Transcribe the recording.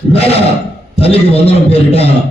ఇవాళ తల్లికి వందనం పేరిట.